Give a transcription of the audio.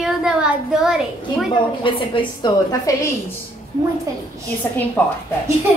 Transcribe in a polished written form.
Eu adorei. Que bom que você gostou. Tá feliz? Muito feliz. Isso é que importa.